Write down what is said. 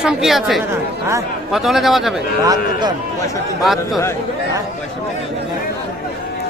কি আছে? কত হলে দেওয়া যাবে? 72।